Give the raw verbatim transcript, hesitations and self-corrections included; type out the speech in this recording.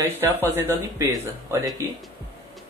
Já está fazendo a limpeza. Olha aqui.